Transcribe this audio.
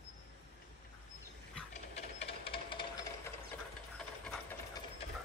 (no speech)